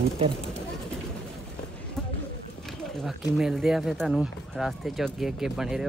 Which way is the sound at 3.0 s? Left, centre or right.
Centre.